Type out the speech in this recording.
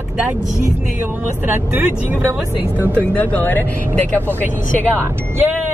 Da Disney. Eu vou mostrar tudinho pra vocês. Então tô indo agora e daqui a pouco a gente chega lá. Yeah!